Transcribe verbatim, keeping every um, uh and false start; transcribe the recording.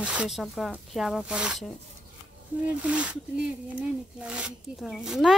छै, सबके खियाबऽ पड़ै छै। भरि दिना सुतले रहियै, नहि नीक लागै रहै की? तऽ नहि।